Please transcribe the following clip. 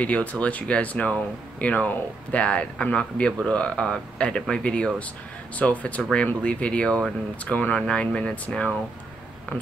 Video to let you guys know, you know, that I'm not gonna be able to edit my videos. So if it's a rambly video and it's going on 9 minutes now, I'm